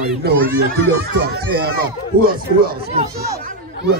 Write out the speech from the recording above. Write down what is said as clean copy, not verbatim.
Already know what it is. Do your stuff. Tear 'em up. Who else? Who else with you? Who else?